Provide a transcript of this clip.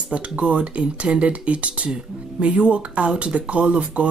That God intended it to. May you walk out the call of God.